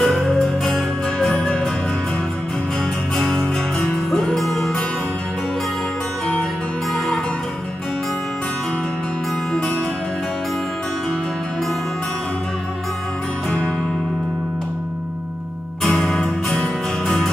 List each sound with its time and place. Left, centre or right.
0.0 s music: centre
3.2 s music: centre
15.8 s music: centre